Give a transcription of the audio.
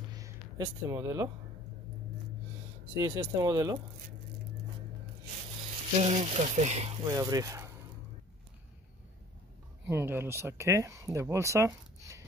Este modelo. Sí, es este modelo. Pero un café. Voy a abrir. Ya lo saqué de bolsa.